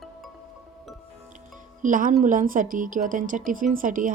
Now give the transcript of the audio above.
लहान मुलांसाठी किंवा त्यांच्या टिफिनसाठी.